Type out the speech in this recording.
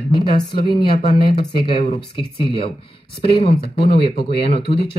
Da Slovenija pa ne dosega evropskih ciljev. S sprejemom zakonov je pogojeno tudi.